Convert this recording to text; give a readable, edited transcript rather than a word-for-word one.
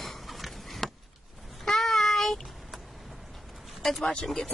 Hi! Let's watch him get